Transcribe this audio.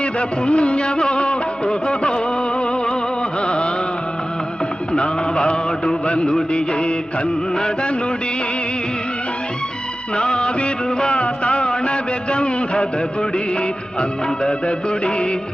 ಪುಣ್ಯವೋ ಓಹೋ. ನಾವಾಡುವ ನುಡಿಯೇ ಕನ್ನಡ ನುಡಿ, ನಾವಿರುವ ತಾಣವೇ ಗಂಧದ ಗುಡಿ, ಅಂದದ ಗುಡಿ.